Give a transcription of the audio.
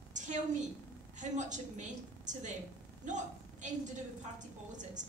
Tell me how much it meant to them. Not anything to do with party politics.